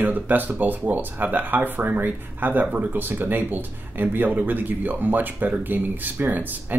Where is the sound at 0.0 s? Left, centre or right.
Right.